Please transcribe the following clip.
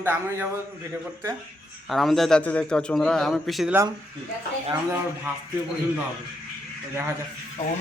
আমি যাবো ভিডিও করতে। আর আমাদের দায়িত্ব দেখতে পাচ্ছ বন্ধুরা, আমি পিছিয়ে দিলাম, আর আমাদের আবার ভাবতে পর্যন্ত হবে, তো দেখা যাক।